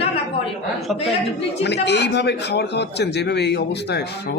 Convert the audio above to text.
সপ্তাহে একদিন। মানে এইভাবে খাবার খাওয়াচ্ছেন যেভাবে এই অবস্থায়।